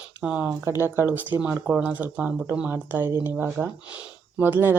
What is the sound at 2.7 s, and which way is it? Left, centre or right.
Speech, right.